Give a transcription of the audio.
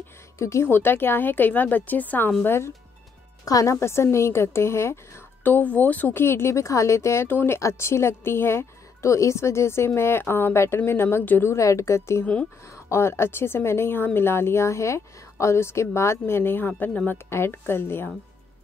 क्योंकि होता क्या है, कई बार बच्चे सांभर खाना पसंद नहीं करते हैं तो वो सूखी इडली भी खा लेते हैं तो उन्हें अच्छी लगती है। तो इस वजह से मैं बैटर में नमक ज़रूर ऐड करती हूँ। और अच्छे से मैंने यहाँ मिला लिया है और उसके बाद मैंने यहाँ पर नमक ऐड कर लिया।